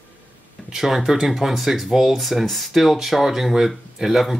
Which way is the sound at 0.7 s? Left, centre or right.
Centre.